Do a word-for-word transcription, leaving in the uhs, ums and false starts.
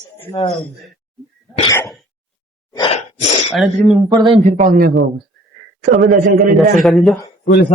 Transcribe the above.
અડત્રીસ ઉપર થઈને ફિર પાછું. તો આપણે દર્શન કરી દર્શન કરી લીધો. પોલીસ.